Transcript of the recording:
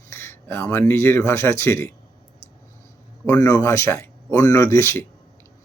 আমার নিজের ভাষা ছেড়ে অন্য ভাষায়, অন্য দেশে।